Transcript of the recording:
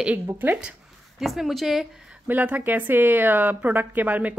एक बुकलेट जिसमें मुझे मिला था कैसे प्रोडक्ट के बारे में।